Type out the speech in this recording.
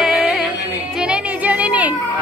Cium Nini, cium Nini.